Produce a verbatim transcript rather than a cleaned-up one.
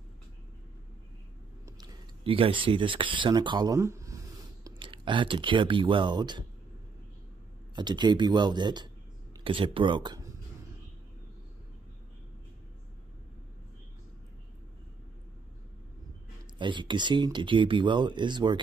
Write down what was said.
You guys see this center column? I had to J B weld. I had to J B weld it because it broke. As you can see, the J B weld is working.